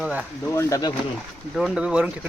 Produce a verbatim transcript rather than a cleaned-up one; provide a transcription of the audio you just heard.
बघा. दोन डबे भरून. दोन डबे भरून खेकडे.